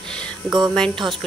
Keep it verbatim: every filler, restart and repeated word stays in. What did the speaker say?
Government hospital.